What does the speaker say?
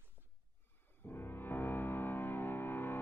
(no speech)